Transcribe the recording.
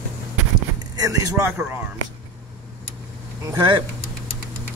In these rocker arms. Okay.